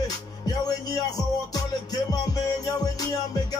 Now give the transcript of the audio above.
Nyawe nyi axɔwɔtɔ le gema me, nyawe nyi amegã.